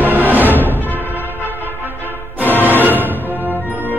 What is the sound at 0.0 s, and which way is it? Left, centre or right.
Music, right.